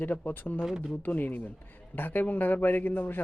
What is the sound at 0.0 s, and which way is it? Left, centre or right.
A man's voice, left.